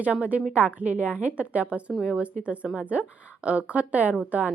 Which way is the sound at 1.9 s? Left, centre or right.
Centre.